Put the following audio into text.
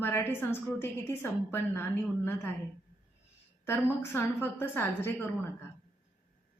मराठी संस्कृती किती संपन्न आणि उन्नत आहे. तर मग सण फक्त साजरे करू नका.